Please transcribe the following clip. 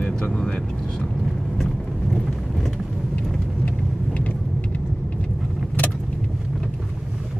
Non è intressant.